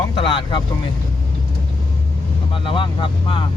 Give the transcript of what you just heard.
ของตลาดครับตรงนี้ ระมัดระวังครับมา